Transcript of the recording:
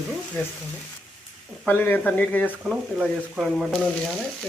వేసుకోవాలి. పల్లీలు ఎంత నీట్గా చేసుకున్నాం ఇలా చేసుకోవాలన్నమాట. మనం తీయాలి.